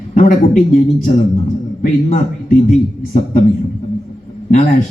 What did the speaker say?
നമ്മുടെ കുട്ടി ജനിച്ചതെന്നാണ്. അപ്പം ഇന്ന് തിഥി സപ്തമിയാണ്, നാളെ.